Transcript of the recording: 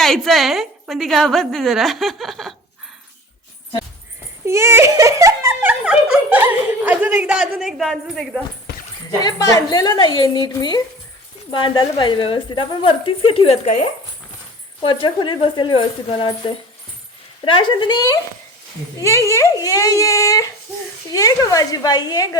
यायचं आहे पण ती घाबरते जरा. ये, अजून एकदा, अजून एकदा, अजून एकदा. हे बांधलेलं नाहीये नीट, मी बांधायला पाहिजे व्यवस्थित. आपण वरतीच हे ठेवूयात काय? वरच्या खोलीत बसेल व्यवस्थित मला वाटतंय. राजनंदिनी, ये ये ये ये ये ग माझी बाई, ये ग.